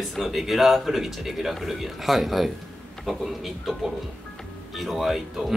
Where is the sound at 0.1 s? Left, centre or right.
Centre.